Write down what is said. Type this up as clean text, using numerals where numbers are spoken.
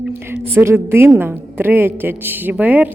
Середина, третя чверть.